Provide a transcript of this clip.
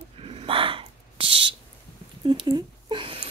much. Mm-hmm.